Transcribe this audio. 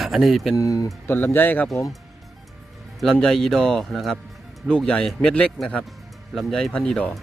อันนี้เป็นต้นลำไยครับผม ลำไยอีดอนะครับ ลูกใหญ่เม็ดเล็กนะครับลำไยพันธุ์อีดอ